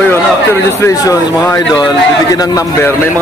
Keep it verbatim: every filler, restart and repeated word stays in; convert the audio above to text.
Yun, after registrations, mga idol, bibigyan ng number, may mga